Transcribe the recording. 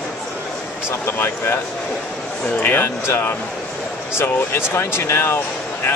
Something like that. There you go. And so it's going to now